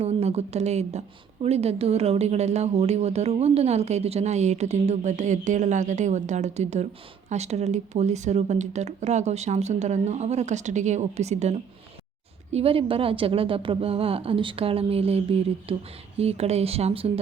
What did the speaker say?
ನಗುತ್ತಲೇ ಇದ್ದ. ಉಳಿದದ್ದು ರೌಡಿಗಳೆಲ್ಲ ಓಡಿ ಹೋದರೂ ಒಂದು ನಾಲ್ಕೈದು ಜನ ಏಟು ತಿಂದು ಎದ್ದೇಳಲಾಗದೆ ಒದ್ದಾಡುತ್ತಿದ್ದರು. ಅಷ್ಟರಲ್ಲಿ ಪೊಲೀಸರು ಬಂದಿದ್ದರು. ರಾಘವ್ ಶ್ಯಾಮಸುಂದರನ್ನು ಅವರ ಕಸ್ಟಡಿಗೆ ಒಪ್ಪಿಸಿದ್ದನು. ಇವರಿಬ್ಬರ ಜಗಳದ ಪ್ರಭಾವ ಅನುಷ್ಕಾಳ ಮೇಲೆ ಬೀರಿತ್ತು. ಈ ಕಡೆ ಶ್ಯಾಮಸುಂದರ.